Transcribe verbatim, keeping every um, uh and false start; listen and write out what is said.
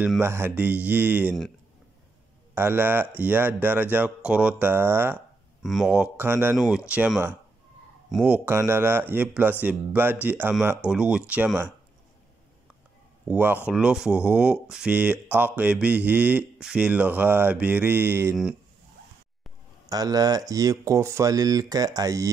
Mahdiyin. Ala y'a daraja kɔrɔta mɔgɔ kandaniw cɛma, m'o kandala ye pilasi ba di a ma olugu cɛma. Wakhlufuhu fi aqibihi fil ghabirin. Ala ye kɔfalili kɛ a ye.